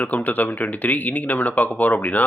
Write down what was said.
Welcome to Tamil 23. இன்றைக்கி நம்ம என்ன பார்க்க போகிறோம் அப்படின்னா,